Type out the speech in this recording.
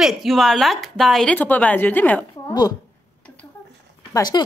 Evet, yuvarlak, daire, topa benziyor değil mi? Bu. Başka yok.